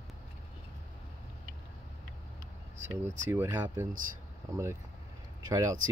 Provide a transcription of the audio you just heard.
So let's see what happens. I'm gonna try it out, see